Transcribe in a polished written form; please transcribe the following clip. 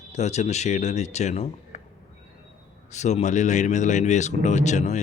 తర్వాత చిన్న షేడ్ అని ఇచ్చాను. సో మళ్ళీ లైన్ మీద లైన్ వేసుకుంటూ వచ్చాను.